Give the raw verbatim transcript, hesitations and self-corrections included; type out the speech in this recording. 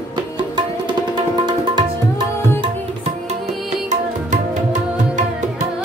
जो किसी का हो गया।